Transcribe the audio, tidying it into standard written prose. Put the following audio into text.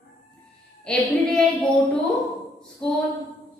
Every day I go to school.